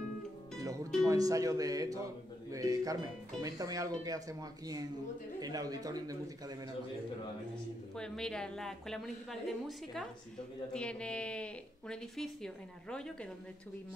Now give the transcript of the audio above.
Los últimos ensayos de esto, de Carmen, coméntame algo que hacemos aquí en el Auditorium de Música de Benalmádena. Pues mira, la Escuela Municipal de Música tiene un edificio en Arroyo, que es donde estuvimos.